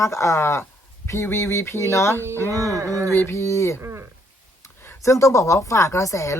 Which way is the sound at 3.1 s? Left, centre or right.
Left.